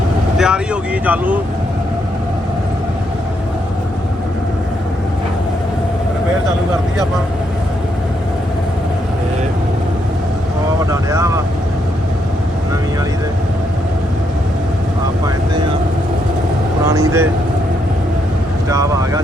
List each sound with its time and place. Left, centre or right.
0.3 s speech: centre
10.9 s vehicle: centre
16.8 s speech: centre
18.7 s speech: centre